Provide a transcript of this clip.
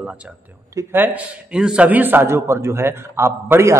चाहते हो, ठीक है। इन सभी साजों पर जो है आप बड़ी।